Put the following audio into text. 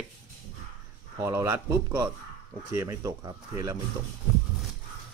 พอเรารัดปุ๊บก็โอเคไม่ตกครับ test แล้วไม่ตก